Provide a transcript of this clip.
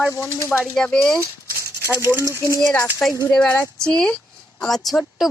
আমার বন্ধু বাড়ি যাবে, আর বন্ধুকে নিয়ে রাস্তায় ঘুরে বেড়াচ্ছি। আমার ছোট্ট।